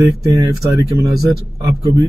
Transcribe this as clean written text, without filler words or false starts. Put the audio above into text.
देखते हैं इफ्तारी के मनाज़िर, आपको भी।